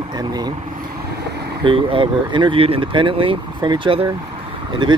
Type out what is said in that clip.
and me, who were interviewed independently from each other, individually.